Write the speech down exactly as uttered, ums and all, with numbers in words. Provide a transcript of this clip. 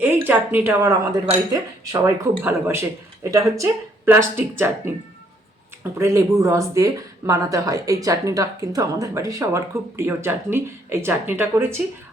এই চাটনিটা আবার আমাদের বাড়িতে সবাই খুব ভালোবাসে। এটা হচ্ছে প্লাস্টিক চাটনি, উপরে লেবুর রস দিয়ে বানাতে হয়। এই চাটনিটা কিন্তু আমাদের বাড়ির সবার খুব প্রিয় চাটনি। এই চাটনিটা করেছি।